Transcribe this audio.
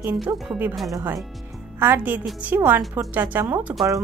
কিন্তু খুবই ভালো হয়। আর দিয়ে দিচ্ছি 1/4 চা চামচ গরম।